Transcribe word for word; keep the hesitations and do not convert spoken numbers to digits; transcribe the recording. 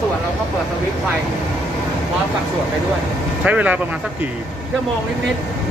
สวดเราก็เปิดสวิตช์ไฟ พร้อมกับสวดไปด้วย ใช้เวลาประมาณสักกี่ ชั่วโมงนิดๆ